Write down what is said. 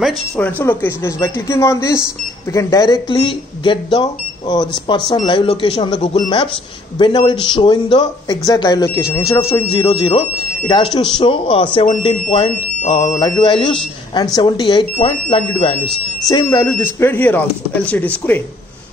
So and so location. Just by clicking on this, we can directly get the this person live location on the Google Maps whenever it's showing the exact live location. Instead of showing 00, it has to show 17 point latitude values and 78 point longitude values. Same values displayed here also, LCD screen.